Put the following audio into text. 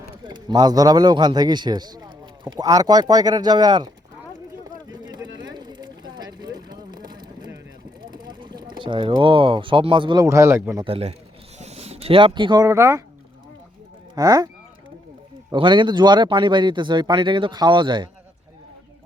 মাছ ধরা বেলে ওখান থেকেই শেষ। আর কয় কয় ক্যারেট যাবে আর? ও সব মাছগুলো উঠাই লাগবে না তাহলে। শিহাব কি খবর বেটা? হ্যাঁ, ওখানে কিন্তু জোয়ারে পানি বাইরে দিতেছে, ওই পানিটা কিন্তু খাওয়া যায়।